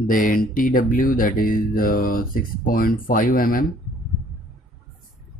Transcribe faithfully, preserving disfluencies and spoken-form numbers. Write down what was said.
Then T W, that is, uh, six point five millimeters.